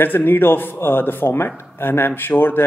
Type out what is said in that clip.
That's the need of the format, and I'm sure that.